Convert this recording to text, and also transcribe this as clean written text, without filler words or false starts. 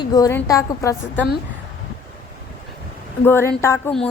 గోరింటాకు ప్రస్తుతం గోరింటాకు.